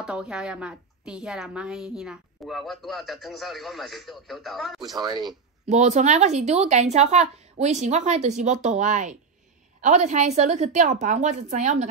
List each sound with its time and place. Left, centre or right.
0.0 s a woman's voice: centre
4.8 s speech: centre
5.7 s speech: right